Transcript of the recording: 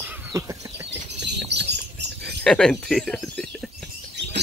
Es mentira, tío.